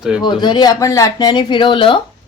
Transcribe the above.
हो, जरी आपण लाटण्याने फिरवलं.